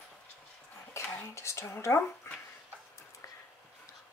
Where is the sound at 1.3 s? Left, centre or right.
Left.